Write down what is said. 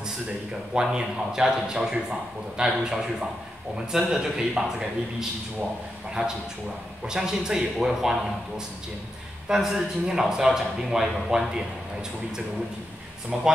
式的一个观念哈，加减消去法或者代入消去法，我们真的就可以把这个 A、B、C 珠哦，把它解出来。我相信这也不会花你很多时间。但是今天老师要讲另外一个观点哦，来处理这个问题。什么观？